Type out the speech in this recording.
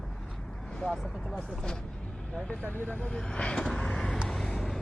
তো আস্তে আস্তে চলো, আস্তে আস্তে চলো। গাড়িটা চালিয়ে দেখো।